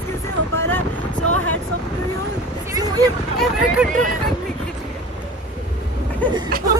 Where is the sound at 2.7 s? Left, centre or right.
Centre.